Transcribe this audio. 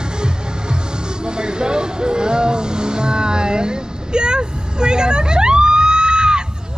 Oh my. Yes, we're gonna try.